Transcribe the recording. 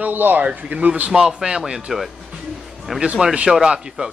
So large, we can move a small family into it. And we just wanted to show it off to you folks.